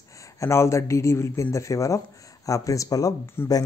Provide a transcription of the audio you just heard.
and all the DD will be in the favor of principal of bank.